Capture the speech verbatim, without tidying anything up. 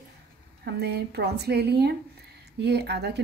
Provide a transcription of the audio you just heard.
हमने प्रॉन्स ले लिए हैं, ये आधा किलो।